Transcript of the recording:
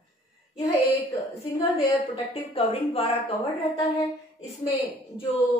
यह एक single layer protective covering द्वारा कवर्ड रहता है। इसमें जो